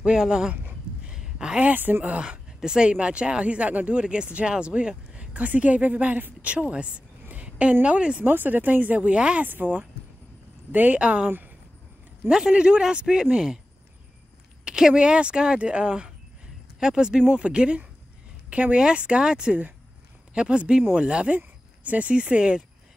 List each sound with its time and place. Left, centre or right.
0.0 s a man's voice: centre
1.1 s a sound: centre
1.6 s speech: right
2.6 s speech: centre
7.4 s a sound: right
7.8 s speech: right
8.3 s speech: right
9.4 s speech: right
11.0 s speech: right
11.2 s speech: right
12.3 s a man's voice: centre
14.6 s a man's voice: centre